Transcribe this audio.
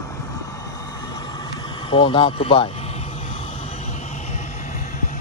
Pulling down to buy.